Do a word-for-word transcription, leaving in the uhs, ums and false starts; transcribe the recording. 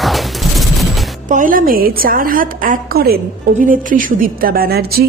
পয়লা মে চার হাত এক করেন অভিনেত্রী সুদীপ্তা ব্যানার্জি।